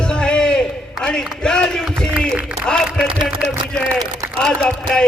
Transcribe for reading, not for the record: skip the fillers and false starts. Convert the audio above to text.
आहे आणि त्या दिवशी हा प्रचंड विजय आज आपल्या.